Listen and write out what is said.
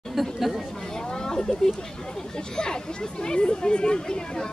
Ist gut, ist das gut?